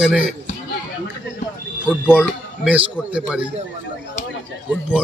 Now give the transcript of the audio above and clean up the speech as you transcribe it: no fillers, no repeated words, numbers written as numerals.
এখানে football match করতে পারি, ফুটবল।